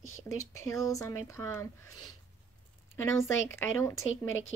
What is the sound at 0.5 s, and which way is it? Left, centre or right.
Speech, centre.